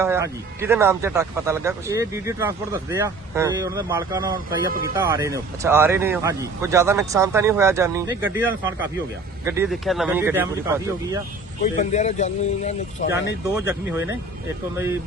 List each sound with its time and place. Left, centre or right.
0.0 s speech: centre
11.6 s speech: left